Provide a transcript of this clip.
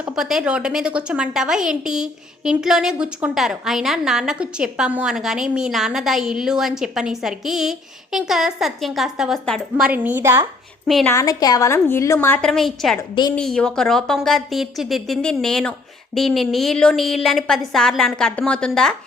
లేకపోతే రోడ్డు మీద కూర్చోమంటావా ఏంటి? ఇంట్లోనే గుచ్చుకుంటారు. అయినా నాన్నకు చెప్పాము అనగానే మీ నాన్నదా ఇల్లు అని చెప్పనేసరికి ఇంకా సత్యం కాస్త వస్తాడు. మరి నీదా? మీ నాన్న కేవలం ఇల్లు మాత్రమే ఇచ్చాడు. దీన్ని ఒక రూపంగా తీర్చిదిద్దింది నేను. దీన్ని నీళ్ళు నీళ్ళు అని 10 సార్లు అనకు అర్థమవుతుందా?